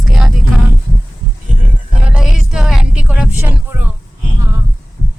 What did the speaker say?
गया, देखा। ये वाला is the anti corruption bureau. हाँ।